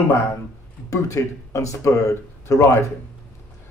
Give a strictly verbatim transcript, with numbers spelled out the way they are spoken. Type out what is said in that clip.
Man booted and spurred to ride him.